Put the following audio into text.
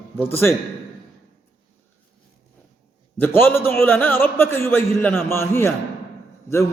বলতেছে যে ক্বালু দুউ লানা রাব্বাকা ইউবাইয়িন লানা মা হিয়া, যে।